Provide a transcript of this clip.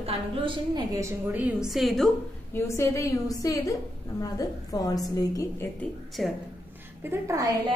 Conclusion negation കൂടി use ചെയ്ത് നമ്മളത് ഫോൾസിലേക്ക് എത്തിച്ചേർന്നു. ഇത് ട്രയൽ.